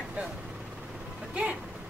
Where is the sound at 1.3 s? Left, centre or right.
Right.